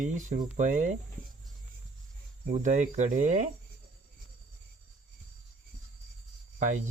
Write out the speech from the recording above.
20 रुपये उदयकडे पाहिजे.